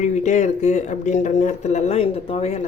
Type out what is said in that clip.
கழுவிட்டே இருக்குது அப்படின்ற நேரத்துலலாம் இந்த துவையலை.